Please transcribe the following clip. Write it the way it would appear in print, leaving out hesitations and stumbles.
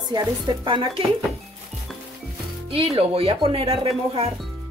Vaciar este pan aquí y lo voy a poner a remojar.